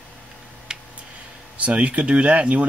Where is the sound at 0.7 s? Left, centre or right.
Centre.